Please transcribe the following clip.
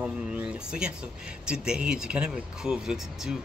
So yeah, so today is kind of a cool video to do.